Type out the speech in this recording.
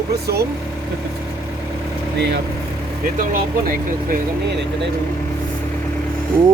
ผสม นี่ครับ เดี๋ยวต้องรอพวกไหนเคยๆตรงนี้เดี๋ยวจะได้รู้ โอ้